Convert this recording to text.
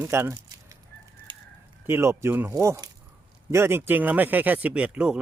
กัน ที่หลบอยู่โอ้ เยอะจริงๆนะไม่ใช่แค่11ลูก